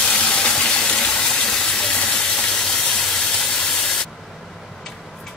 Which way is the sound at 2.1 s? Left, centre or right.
Centre.